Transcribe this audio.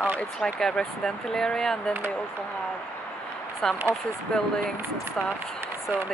It's like a residential area, and then they also have some office buildings and stuff. So.